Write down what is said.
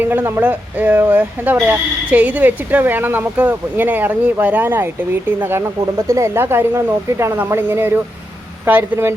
നമ്മൾ എന്താ പറയുക, ചെയ്ത് വെച്ചിട്ട് വേണം നമുക്ക് ഇങ്ങനെ ഇറങ്ങി വരാനായിട്ട് വീട്ടിൽ നിന്ന്. കാരണം കുടുംബത്തിലെ എല്ലാ കാര്യങ്ങളും നോക്കിയിട്ടാണ് നമ്മളിങ്ങനെ ഒരു കാര്യത്തിന് വേണ്ടി.